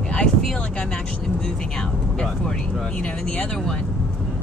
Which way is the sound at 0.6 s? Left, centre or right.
Centre.